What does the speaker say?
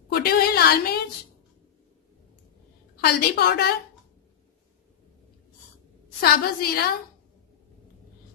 कुटे हुए लाल मिर्च, हल्दी पाउडर, साबुत जीरा।